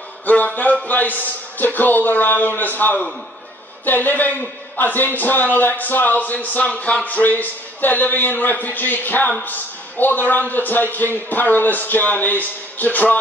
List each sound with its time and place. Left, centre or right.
0.3 s a man's voice: left